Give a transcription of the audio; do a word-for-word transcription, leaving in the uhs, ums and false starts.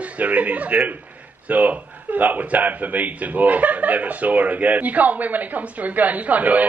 In his do. So that was time for me to go. I never saw her again. You can't win when it comes to a gun. You can't No. do.